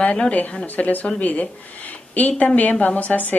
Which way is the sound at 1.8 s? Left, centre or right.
Left.